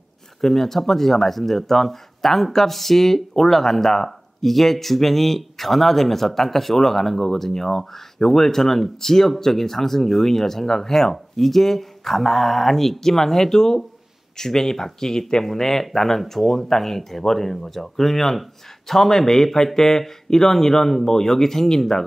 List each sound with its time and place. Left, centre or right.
0.4 s speech: centre